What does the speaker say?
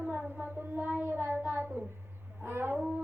রহমতুল্লাহি বারাকাতুহু।